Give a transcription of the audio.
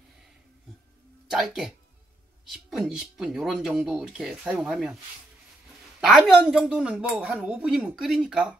짧게 10분, 20분 요런 정도 이렇게 사용하면, 라면 정도는 뭐 한 5분이면 끓이니까.